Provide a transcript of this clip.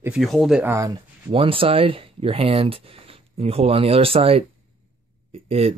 If you hold it on one side, your hand, and you hold on the other side, it